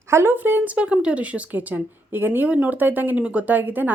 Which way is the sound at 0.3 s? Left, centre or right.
Right.